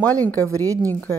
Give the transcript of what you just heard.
Маленькая, вредненькая.